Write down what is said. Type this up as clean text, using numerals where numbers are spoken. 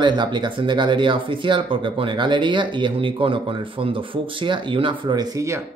Es la aplicación de galería oficial porque pone galería y es un icono con el fondo fucsia y una florecilla